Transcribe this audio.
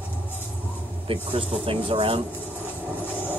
Big crystal things around.